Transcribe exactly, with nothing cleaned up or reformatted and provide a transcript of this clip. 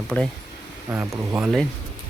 આપણે આ આપણું હોલ.